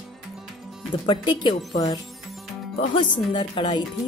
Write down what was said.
दुपट्टे के ऊपर बहुत सुंदर कढ़ाई थी।